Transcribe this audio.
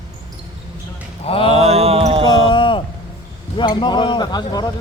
아, 이거 뭡니까? 왜 안 막아요? 다시 벌어진다.